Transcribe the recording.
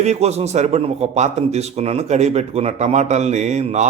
Gravy కోసం సరిపడిన ఒక పాత్రను తీసుకున్నాను. కడిగి పెట్టుకున్న టమాటాలని